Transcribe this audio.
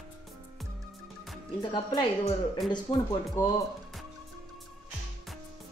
இந்த கப்பில் இது ஒரு 2 ஸ்பூன் போட்டுக்கோ.